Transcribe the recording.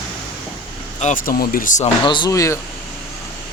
Автомобіль сам газує.